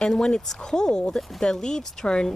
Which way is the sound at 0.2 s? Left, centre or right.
Centre.